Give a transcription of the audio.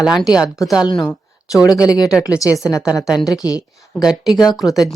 అలాంటి అద్భుతాలను చూడగలిగేటట్లు చేసిన తన తండ్రికి గట్టిగా కృతజ్ఞ.